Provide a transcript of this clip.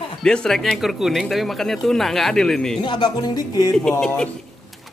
Dia strike-nya ekor kuning tapi makannya tuna, nggak adil ini. Ini agak kuning dikit, bos.